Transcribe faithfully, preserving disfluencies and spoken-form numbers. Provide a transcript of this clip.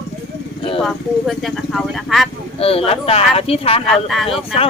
อีพ่อปูเพิ่นจะกับเขานะครับ เออรับตาอธิษฐานเอาให้เศร้า